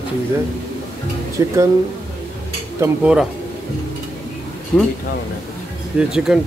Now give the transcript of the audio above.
चीज़ है chicken tempura. ये chicken.